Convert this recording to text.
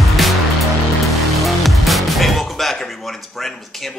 Hey, welcome back everyone. It's Brandon with Campbell.